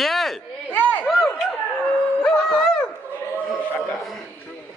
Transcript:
Yeah! Yeah! Woo!